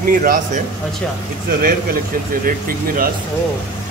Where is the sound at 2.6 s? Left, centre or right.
Right.